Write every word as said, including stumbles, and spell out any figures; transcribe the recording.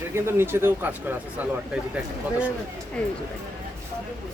এটা কিন্তু নিচেতেও কাজ করা আছে সালোয়ারটা, এই যে দেখেন কত সুন্দর। এই যে দেখেন।